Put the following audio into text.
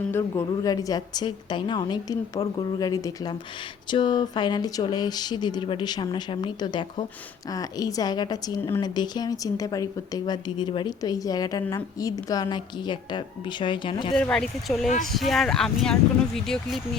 সুন্দর গরুর গাড়ি যাচ্ছে, তাই না? অনেক দিন পর গরুর গাড়ি দেখলাম। তো ফাইনালি চলে এসেছি দিদির বাড়ির সামনাসামনি। তো দেখো এই জায়গাটা মানে দেখে আমি চিনতে পারি প্রত্যেকবার দিদির বাড়ি। তো এই জায়গাটার নাম ঈদগাহ না কি একটা বিষয় যেন। দিদির বাড়িতে চলে এসেছি, আর আমি আর কোনো ভিডিও ক্লিপ নিয়ে।